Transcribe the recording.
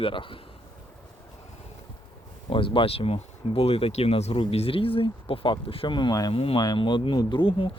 Ось бачимо, були такі в нас грубі зрізи. По факту, що ми маємо? Ми маємо одну другу.